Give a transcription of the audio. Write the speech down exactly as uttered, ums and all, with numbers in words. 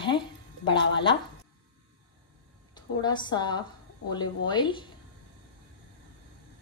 है बड़ा वाला, थोड़ा सा ऑलिव ऑयल।